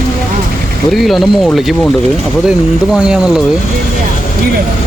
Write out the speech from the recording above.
1 കിലോന്റെ മുകളിലേക്ക് പോകേണ്ടത്. അപ്പോൾ ഇത് എന്ത് മാങ്ങയാന്നുള്ളത്?